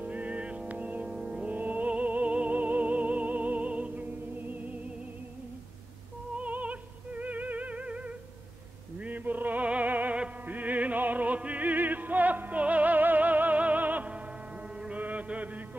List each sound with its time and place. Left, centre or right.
0.0 s music: right
1.0 s music: centre
1.5 s music: right
6.3 s music: right
15.0 s mantra: right